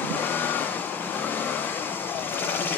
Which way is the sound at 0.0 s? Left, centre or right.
Left.